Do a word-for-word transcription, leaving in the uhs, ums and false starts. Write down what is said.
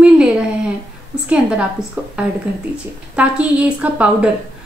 ले रहे हैं उसके अंदर आप इसको ऐड कर दीजिए, ताकि ये इसका पाउडर।